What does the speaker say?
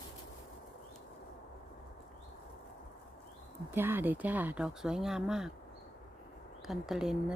จ้าเดี๋ยวจ้า ดอกสวยงามมาก กันตะเลนนะ